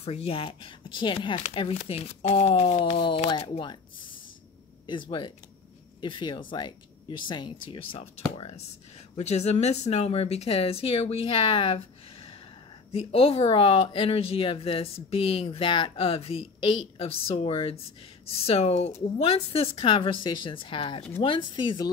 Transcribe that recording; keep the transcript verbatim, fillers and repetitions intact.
Yet. I can't have everything all at once, is what it feels like you're saying to yourself, Taurus, which is a misnomer because here we have the overall energy of this being that of the Eight of Swords. So once this conversation's had, once these